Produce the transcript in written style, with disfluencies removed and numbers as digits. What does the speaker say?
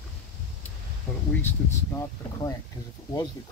But at least it's not the crank, because if it was the